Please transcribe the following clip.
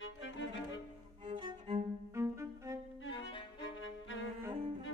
(no speech)